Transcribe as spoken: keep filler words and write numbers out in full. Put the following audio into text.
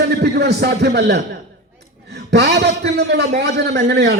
അവസാനിപ്പിക്കുവാൻ സാധ്യമല്ല. പാപത്തിൽ നിന്നുള്ള മോചനം എങ്ങനെയാണ്?